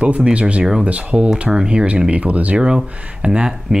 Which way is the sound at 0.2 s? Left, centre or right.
Right.